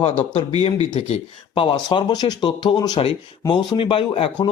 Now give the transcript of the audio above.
দপ্তর বিএমডি থেকে পাওয়া সর্বশেষ তথ্য অনুসারে মৌসুমি বায়ু এখনও।